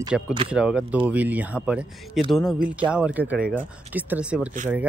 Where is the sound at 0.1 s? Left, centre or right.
Centre.